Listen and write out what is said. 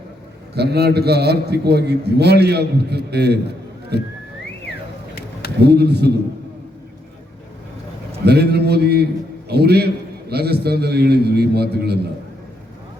ಕರ್ನಾಟಕ ಆರ್ಥಿಕವಾಗಿ ದಿವಾಳಿ ಆಗ್ಬಿಡ್ತದೆ ರೋದಿಸಿದ್ರು. ನರೇಂದ್ರ ಮೋದಿ ಅವರೇ ರಾಜಸ್ಥಾನದಲ್ಲಿ ಹೇಳಿದ್ರು ಈ ಮಾತುಗಳನ್ನ.